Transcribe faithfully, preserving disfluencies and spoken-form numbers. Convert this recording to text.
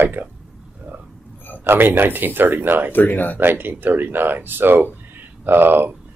Uh, I mean, nineteen thirty-nine. thirty-nine. nineteen thirty-nine. So, um,